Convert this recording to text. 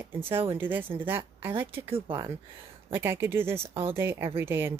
And sew and do this and do that. I like to coupon. Like I could do this all day, every day, and